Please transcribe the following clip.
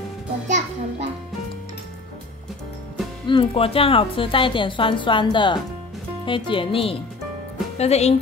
果酱很棒。嗯，果酱好吃，带一点酸酸的，可以解腻。这是樱。